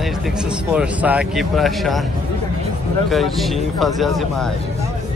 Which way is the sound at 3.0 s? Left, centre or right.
Centre.